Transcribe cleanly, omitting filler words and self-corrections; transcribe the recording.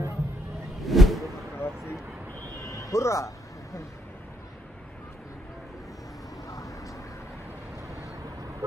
Hurra!